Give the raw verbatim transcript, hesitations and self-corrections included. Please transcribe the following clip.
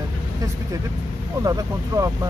Tespit edip onları da kontrol altına